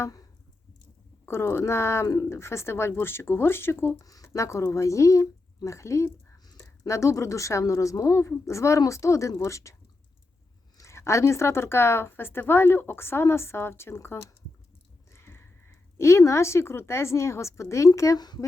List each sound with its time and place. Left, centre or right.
1.2 s speech: left
3.9 s speech: left
4.3 s a woman's voice: left
10.8 s speech: left
15.1 s a sound: left
16.0 s a woman's voice: left